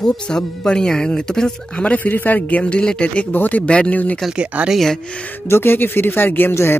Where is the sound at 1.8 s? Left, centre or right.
Left.